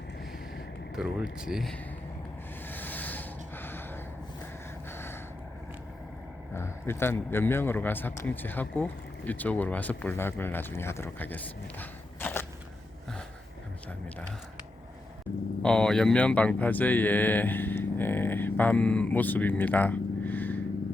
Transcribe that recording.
들어올지. 일단 연명으로 가서 학공치하고 이쪽으로 와서 볼락을 나중에 하도록 하겠습니다. 감사합니다. 연면 방파제의 밤 모습입니다.